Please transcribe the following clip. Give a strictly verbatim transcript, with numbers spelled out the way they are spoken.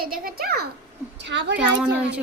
দেখেছো? কেমন হয়েছে?